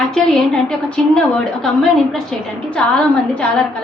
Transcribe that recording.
Actually ఏంటంటే ఒక చిన్న వర్డ్ ఒక అమ్మాయిని ఇంప్రెస్ చేయడానికి చాలా మంది చాలా రకాల.